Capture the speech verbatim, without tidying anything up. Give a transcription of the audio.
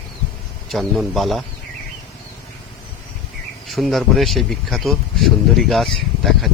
চন্দনবালা। সুন্দরবনের সেই বিখ্যাত সুন্দরী গাছ দেখা।